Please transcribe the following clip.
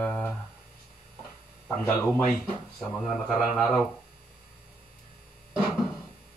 Tanggal umay sa mga nakaraang araw.